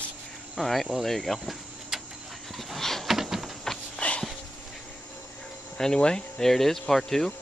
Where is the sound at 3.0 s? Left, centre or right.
Centre.